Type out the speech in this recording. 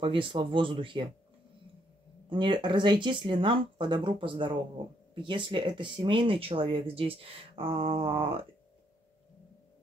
Повисло в воздухе. Не разойтись ли нам по добру, по здорову? Если это семейный человек, здесь.